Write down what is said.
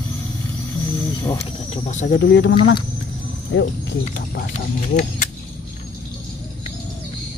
Oh, kita coba saja dulu ya teman-teman. Ayo kita pasang dulu.